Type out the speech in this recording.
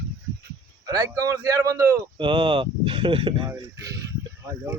Like, comment, share ବନ୍ଧୁ। ହଁ।